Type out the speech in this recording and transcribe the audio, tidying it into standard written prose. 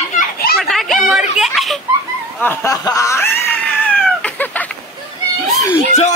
पटाखे मार के।